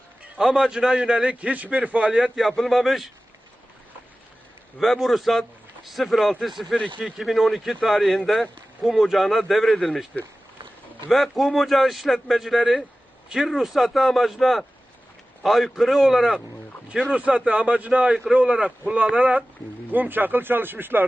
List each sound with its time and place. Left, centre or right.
0.3 s a man's voice: centre
2.4 s speech: centre
4.8 s speech: centre
11.1 s speech: centre
17.2 s a man's voice: centre; by 21.1 s right